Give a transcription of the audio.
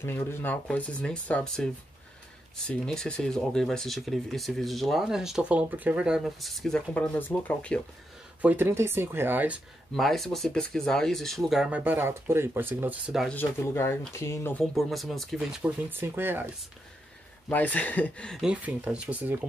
Que nem original, coisas, nem sabe se nem sei se alguém vai assistir esse vídeo de lá, né? A gente tá falando porque é verdade, mas se vocês quiserem comprar no mesmo local que eu. Foi R$ 35, mas se você pesquisar, existe lugar mais barato por aí. Pode ser que na outra cidade eu já vi lugar aqui em Novo Hamburgo, mais ou menos, que vende por R$ 25. Mas, enfim, tá? Gente, vocês verem como